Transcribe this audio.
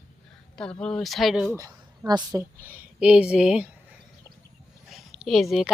তারপর ওই সাইডেও আছে। এই যে।